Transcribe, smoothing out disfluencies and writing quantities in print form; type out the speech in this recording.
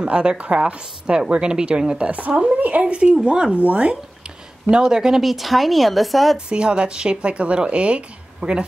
Other crafts that we're going to be doing with this. How many eggs do you want? One? No, they're going to be tiny, Alyssa. See how that's shaped like a little egg? We're going to